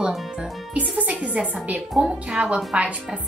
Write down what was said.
Planta. E se você quiser saber como que a água faz para